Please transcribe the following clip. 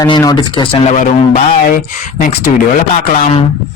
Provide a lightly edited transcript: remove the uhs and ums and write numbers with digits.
நோட்டிஃபிகேஷனில் வரும். பாய், நெக்ஸ்ட் வீடியோவில் பார்க்கலாம்.